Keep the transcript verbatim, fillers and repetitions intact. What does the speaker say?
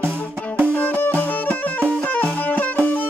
(no speech)